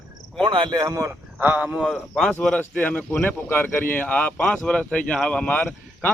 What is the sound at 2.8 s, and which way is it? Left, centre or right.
Speech, left.